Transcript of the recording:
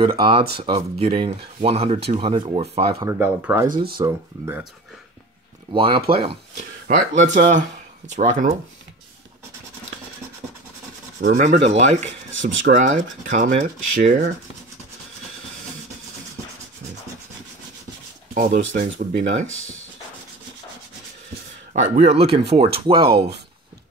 Good odds of getting $100, $200, or $500 prizes, so that's why I play them. All right, let's rock and roll. Remember to like, subscribe, comment, share. All those things would be nice. All right, we are looking for 12.